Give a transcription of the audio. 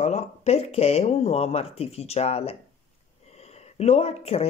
Perché è un uomo artificiale. Lo ha creato.